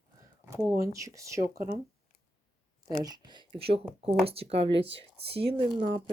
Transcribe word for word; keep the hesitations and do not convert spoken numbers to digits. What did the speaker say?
Кулончик з чокером. Теж, якщо когось цікавлять ціни на